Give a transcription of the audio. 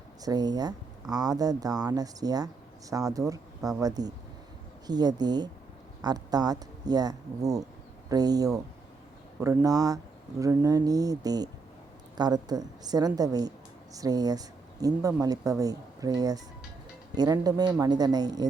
ஸ்ரேய ஆததானஸ்ய சாதுர் பவதி ஹியதே அர்த்தாத் ய வு பிரேயோ விருணீதே. கருத்து: சிறந்தவை ஸ்ரேயஸ், இன்பமளிப்பவை பிரேயஸ். இரண்டுமே மனிதனை.